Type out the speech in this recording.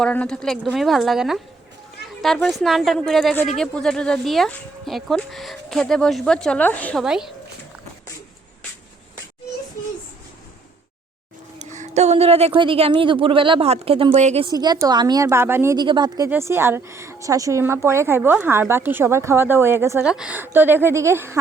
পড়ানো থাকলে একদমই ভালো লাগে না। তারপরে স্নান টান করে দেখো এদিকে পূজা টুজা দিয়ে এখন খেতে বসবো, চলো সবাই। তো বন্ধুরা দেখো এদিকে আমি দুপুরবেলা ভাত খেতে বয়ে গেছি গিয়া। তো আমি আর বাবা নিয়ে এদিকে ভাত খেতেছি, আর শাশুড়ি মা পরে খাইবো, আর বাকি সবাই খাওয়া দাওয়া হয়ে গেছে গা। তো দেখো এদিকে।